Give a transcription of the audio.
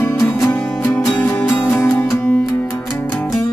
(no speech)